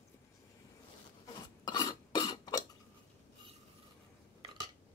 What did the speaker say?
(no speech)